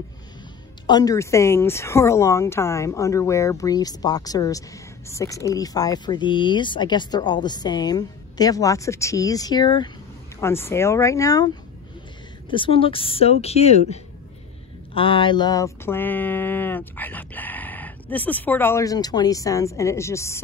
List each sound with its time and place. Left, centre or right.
0.8 s speech: centre
15.0 s speech: centre